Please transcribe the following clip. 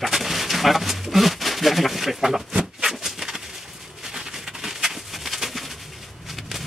ไปครับ